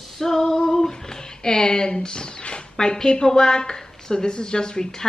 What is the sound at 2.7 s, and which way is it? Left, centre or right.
A woman's voice, centre.